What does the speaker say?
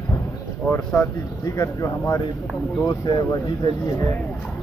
और साथ ही दीगर जो हमारे दोस्त है वजीद अली है।